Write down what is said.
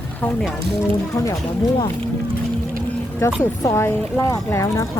ข้าวเหนียวมูนข้าวเหนียวมะม่วง จะสุดซอยลอกแล้วนะคะ